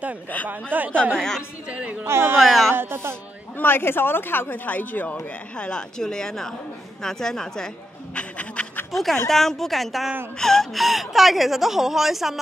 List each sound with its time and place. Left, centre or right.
0.5 s speech: right
1.1 s speech: centre
1.7 s speech: right
2.0 s speech: right
2.3 s speech: centre
2.7 s speech: right
3.5 s speech: left
5.6 s speech: centre
8.9 s speech: centre